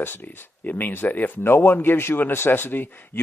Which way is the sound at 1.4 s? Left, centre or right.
Left.